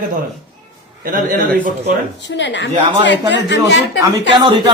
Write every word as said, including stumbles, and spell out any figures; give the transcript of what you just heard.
ধরেন, এনার এনার রিপোর্ট করেন শুনেন, আমি যে আমার এখানে যে ওষুধ আমি কেন রিটার্ন।